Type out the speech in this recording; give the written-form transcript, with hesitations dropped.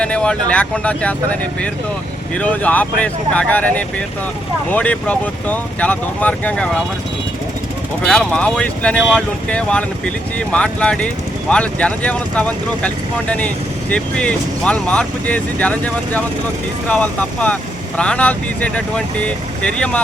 అనేవాళ్ళు లేకుండా చేస్తాననే పేరుతో ఈరోజు ఆపరేషన్ కగార్ అనే పేరుతో మోడీ ప్రభుత్వం చాలా దుర్మార్గంగా వ్యవహరిస్తుంది. ఒకవేళ మావోయిస్టులు అనేవాళ్ళు ఉంటే వాళ్ళని పిలిచి మాట్లాడి వాళ్ళ జనజీవన స్రవంతిలో కలిసిపోండి అని చెప్పి వాళ్ళు మార్పు చేసి జనజీవన స్రవంతిలో తీసుకురావాలి తప్ప ప్రాణాలు తీసేటటువంటి చర్య.